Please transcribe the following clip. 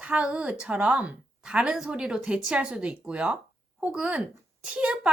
타으처럼 다른 소리로 대치할 수도 있고요. 혹은 티읕.